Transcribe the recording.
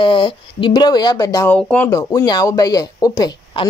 Diberɛ wei abɛda hɔ, wo kɔn dɔ, wonya a wobɛyɛ, wopɛ.